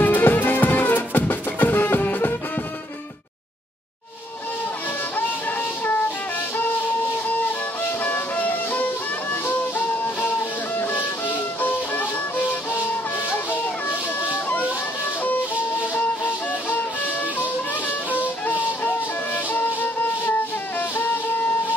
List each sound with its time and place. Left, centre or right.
0.0 s music: left
5.1 s music: left
7.8 s music: left
13.5 s a sound: left
15.8 s music: left